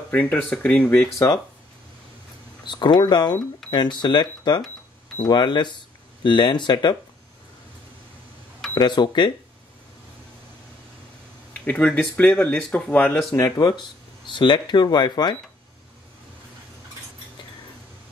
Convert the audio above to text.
Printer screen wakes up. Scroll down and select the wireless LAN setup. Press OK. It will display the list of wireless networks. Select your Wi-Fi.